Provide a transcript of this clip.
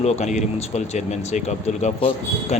Kanigiri municipal chairman Sheikh Abdul Ghaffar.